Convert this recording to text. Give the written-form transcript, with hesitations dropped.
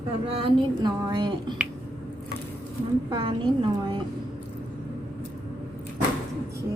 ปลาร้านิดหน่อย น้ำปลานิดหน่อย โอเค